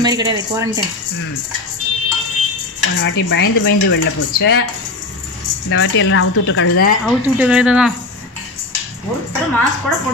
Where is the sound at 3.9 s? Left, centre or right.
Left.